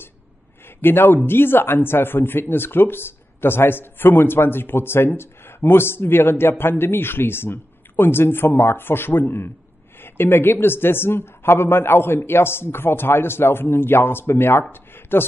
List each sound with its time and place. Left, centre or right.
0.7 s speech: left